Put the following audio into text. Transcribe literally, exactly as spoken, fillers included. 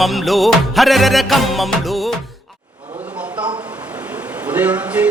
ఖమ్మంలో హరరర ఖమ్మంలో. రోజు మొత్తం ఉదయం నుంచి.